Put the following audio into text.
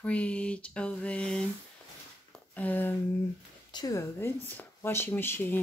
Fridge, oven, two ovens, washing machine.